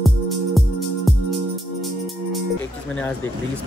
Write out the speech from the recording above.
एक चीज़ मैंने आज देख ली, इस